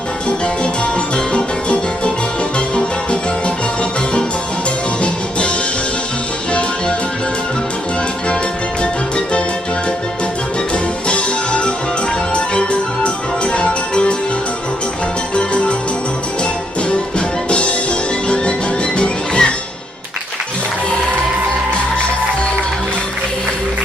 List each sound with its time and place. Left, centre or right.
0.3 s music: left
6.5 s music: left
8.8 s music: left
11.1 s music: left
15.4 s music: left
17.2 s music: left
18.9 s music: left